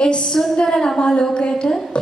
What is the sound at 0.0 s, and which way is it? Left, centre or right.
Speech, left.